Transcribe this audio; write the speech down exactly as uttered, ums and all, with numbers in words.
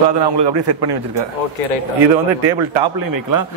அதை நான் உங்களுக்கு அப்படியே செட் பண்ணி வச்சிருக்கேன். Okay, right. இது வந்து டேபிள் டாப்லயும் வைக்கலாம்.